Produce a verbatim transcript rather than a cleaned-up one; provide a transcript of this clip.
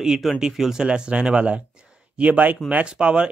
E twenty fuel से lace रहने वाला है। ये bike max power.